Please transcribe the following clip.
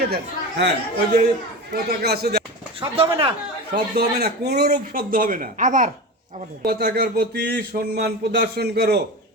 হ্যাঁ, ওই যে পতাকা আছে। শব্দ হবে না। শব্দ হবে না, কোনোরূপ শব্দ হবে না। আবার আবার। পতাকার প্রতি সম্মান প্রদর্শন করো।